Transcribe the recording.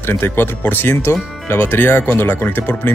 34%. La batería cuando la conecté por primera